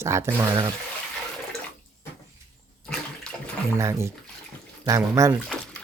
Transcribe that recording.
สะอาดจักหน่อยนะครับ นี่ล้างอีก ล้างประมาณ